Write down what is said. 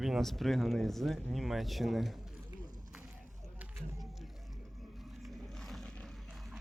Він у нас пригнаний з Німеччини.